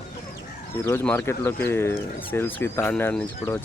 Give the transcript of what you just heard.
ఈరోజు మార్కెట్లోకి సేల్స్కి తాడినాడు నుంచి కూడా.